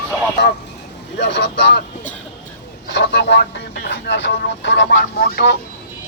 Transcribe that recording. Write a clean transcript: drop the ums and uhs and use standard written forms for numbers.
সমাধান হীরা সর্দার, 17 word BNP senior সদস্য লুৎফর রহমান মন্টু।